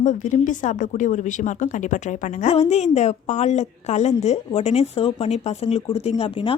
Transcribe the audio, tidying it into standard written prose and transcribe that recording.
விரும்பி சாப்பிடக்கூடிய ஒரு விஷயமா இருக்கும். கண்டிப்பாக ட்ரை பண்ணுங்கள். வந்து இந்த பாலில் கலந்து உடனே சர்வ் பண்ணி பசங்களுக்கு கொடுத்தீங்க அப்படின்னா.